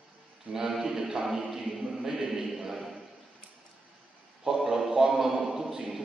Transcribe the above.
งานที่จะทำจริงๆมันไม่ได้มีอะไร เพราะเราพร้อมมาหมดทุกสิ่งทุก